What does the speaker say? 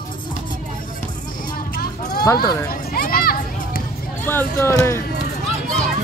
Βάλ' το, ρε. Βάλ' το, ρε.